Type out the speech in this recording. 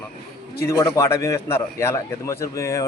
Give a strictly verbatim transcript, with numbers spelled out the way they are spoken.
ఇచ్చింది కూడా కోటా బియ్యం ఇస్తున్నారు. ఎలా గిద్దమసూరు బియ్యం.